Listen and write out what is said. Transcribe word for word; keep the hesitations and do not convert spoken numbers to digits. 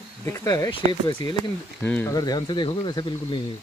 दिखता है शेप वैसी है, लेकिन अगर ध्यान से देखोगे वैसे बिल्कुल नहीं है।